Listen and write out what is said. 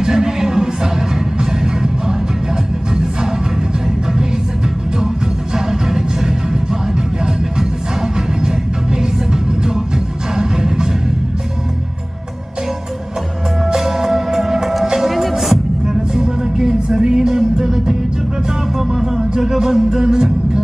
Kesari Nandana Tej Pratap Mahajagabandhan.